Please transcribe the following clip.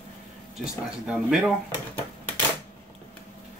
Just slice it down the middle.